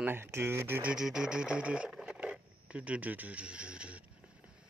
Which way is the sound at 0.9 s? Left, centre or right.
Centre.